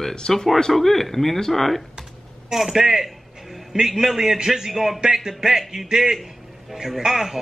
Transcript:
But so far, so good. I mean, it's all right. Going bad. Meek Millie and Drizzy going back to back, you did? Correct.